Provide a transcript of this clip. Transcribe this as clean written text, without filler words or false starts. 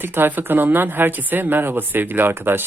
Tayfa kanalından herkese merhaba sevgili arkadaşlar.